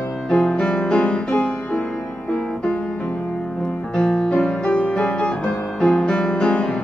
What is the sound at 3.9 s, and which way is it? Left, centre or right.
Music, centre.